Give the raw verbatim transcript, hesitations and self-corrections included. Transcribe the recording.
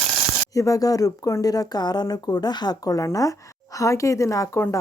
ಇವಾಗ ರುಬ್ಕೊಂಡಿರೋ ಖಾರನೂ ಕೂಡ ಹಾಕ್ಕೊಳ್ಳೋಣ. ಹಾಗೆ ಇದನ್ನು ಹಾಕ್ಕೊಂಡು.